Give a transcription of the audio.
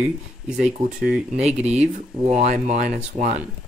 is equal to negative y minus 1.